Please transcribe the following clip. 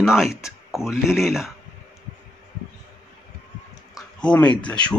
Night، كل ليلة. Who made the shoe؟